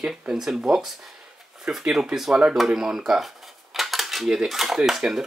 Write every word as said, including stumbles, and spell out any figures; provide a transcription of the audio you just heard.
Pencil box fifty rupees वाला Doraemon का, ये देख सकते हो। इसके अंदर।